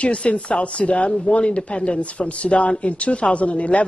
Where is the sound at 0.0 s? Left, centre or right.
Left.